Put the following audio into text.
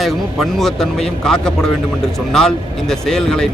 பன்முகத்தன்மையும் காக்கப்பட வேண்டும் என்று சொன்னால் இந்த செயல்களை.